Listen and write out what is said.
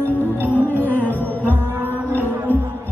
แม่สุภา